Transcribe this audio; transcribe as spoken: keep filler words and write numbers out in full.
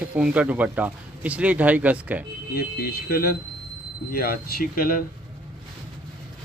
Chiffon का दुपट्टा, इसलिए ढाई गज का है। ये पीच कलर, ये आछी कलर।